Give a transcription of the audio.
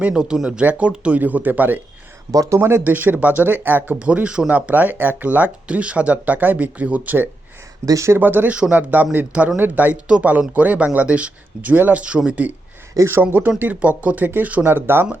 নতুন রেকর্ড তৈরি হতে পারে। বর্তমানে দেশের বাজারে এক ভরি সোনা প্রায় 1,30,000 টাকায় বিক্রি হচ্ছে। দেশের বাজারে সোনার দাম নির্ধারণের দায়িত্ব পালন করে বাংলাদেশ জুয়েলার্স সমিতি। এই সংগঠনটির পক্ষ থেকে সোনার দাম